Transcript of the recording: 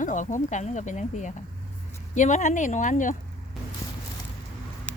มันออกโฮมกันมันก็เป็นจั่งซี้อะค่ะ ยังบ่ทันได้นอนอยู่